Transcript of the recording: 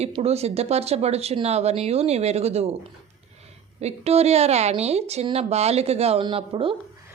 ఇప్పుడు సిద్ధపరచబడుచున్నావనియు నీవెరుగుదువు. విక్టోరియా రాణి చిన్న బాలికగా ఉన్నప్పుడు.